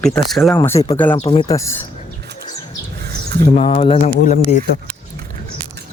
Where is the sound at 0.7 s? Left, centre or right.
Left.